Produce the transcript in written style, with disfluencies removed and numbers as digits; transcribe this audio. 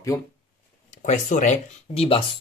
Questo re di bastoni.